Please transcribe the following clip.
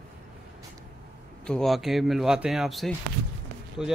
तो आके मिलवाते हैं आपसे। तो।